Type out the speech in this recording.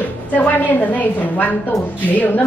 在外面的那种豌豆没有那。